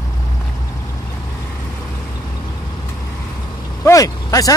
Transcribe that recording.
Ôi, tài xế.